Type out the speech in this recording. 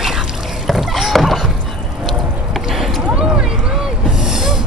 Oh my gosh.